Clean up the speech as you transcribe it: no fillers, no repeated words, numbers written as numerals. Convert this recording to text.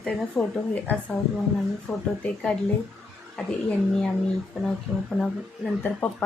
त्यांना फोटो हे असावं म्हणून आम्ही फोटो ते काढले आधी यांनी, आम्ही पुन्हा किंवा पुन्हा नंतर पप्पा.